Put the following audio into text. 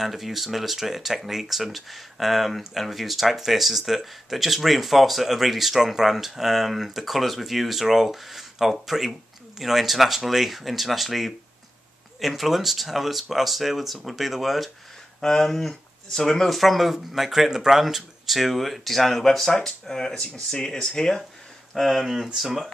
Kind of used some illustrated techniques and we've used typefaces that just reinforce a really strong brand. The colours we've used are all pretty, you know, internationally influenced, I'll say would be the word. So we moved from creating the brand to designing the website. As you can see, it is here. Some